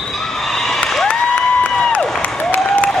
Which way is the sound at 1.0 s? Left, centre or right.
Centre.